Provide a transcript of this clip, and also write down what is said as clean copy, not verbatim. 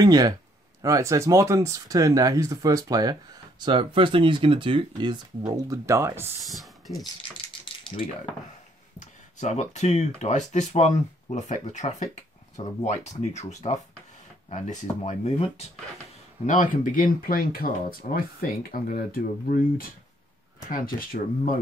Yeah. Alright, so it's Martin's turn now. He's the first player. So first thing he's going to do is roll the dice. It is. Here we go. So I've got two dice. This one will affect the traffic, so the white neutral stuff. And this is my movement. And now I can begin playing cards. And I think I'm going to do a rude hand gesture at Mo.